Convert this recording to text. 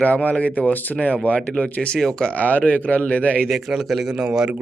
గ్రామాలకైతే వస్తున్నాయో వాటిలో వచ్చేసి ఒక 6 ఎకరాలు లేదా 5 ఎకరాలు కలిగి ఉన్న వారు.